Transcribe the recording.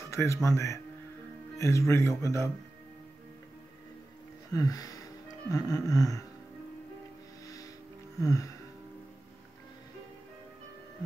Today's Monday. It's really opened up.